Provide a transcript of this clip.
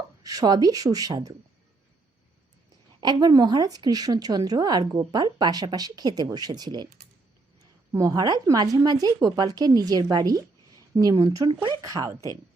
সবই সুস্বাদু। একবার মহারাজ কৃষ্ণচন্দ্র আর গোপাল পাশাপাশি খেতে বসেছিলেন। মহারাজ মাঝে মাঝেই গোপালকে নিজের বাড়ি নিমন্ত্রণ করে খাওয়াতেন।